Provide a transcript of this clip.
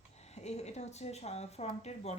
এটা হচ্ছে ফ্রন্টের বডি।